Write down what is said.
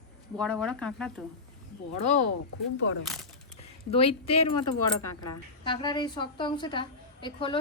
বড় বড় কাঁকড়া তো, বড়, খুব বড়, দৈত্যের মতো বড় কাঁকড়া। কাঁকড়ার এই শক্ত অংশটা, এই খোলস।